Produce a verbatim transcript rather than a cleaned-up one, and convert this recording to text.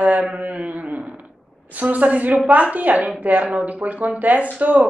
Um, sono stati sviluppati all'interno di quel contesto.